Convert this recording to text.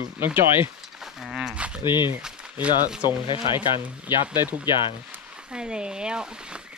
น้องจอย นี่ก็ทรงคล้ายๆกันยัดได้ทุกอย่าง ใช่แล้ว